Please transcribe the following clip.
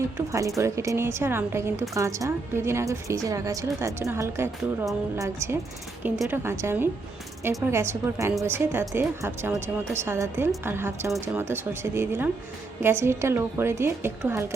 একটু ফালি করে কেটে নিয়েছি, আর আমটা কিন্তু কাঁচা, দুদিন আগে ফ্রিজে রাখা ছিল, তার জন্য হালকা একটু রং লাগছে, কিন্তু এটা কাঁচা আমি। এরপর গ্যাসের উপর প্যান বসিয়ে তাতে হাফ চামচের মতো সাদা তেল আর হাফ চামচের মতো সর্ষে দিয়ে দিলাম। গ্যাসের হিটটা লো করে দিয়ে একটু হালকা।